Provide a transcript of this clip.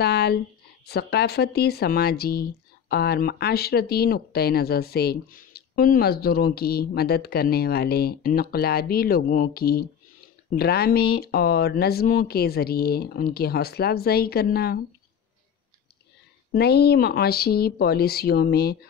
सक़ाफ़ती, समाजी और मुआशरती नुक्ता नज़र से उन मज़दूरों की मदद करने वाले इनक़लाबी लोगों की ड्रामे और नज़मों के ज़रिए उनकी हौसला अफ़ज़ाई करना, नई मुआशी पॉलिसियों में।